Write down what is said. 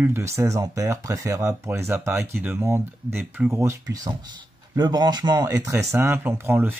De 16 ampères, préférable pour les appareils qui demandent des plus grosses puissances. Le branchement est très simple, on prend le